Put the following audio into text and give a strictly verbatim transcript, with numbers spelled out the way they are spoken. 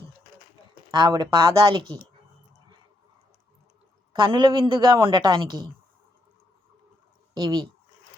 ఆవిడ పాదాలకి కనుల విందుగా ఉండటానికి ఇవి.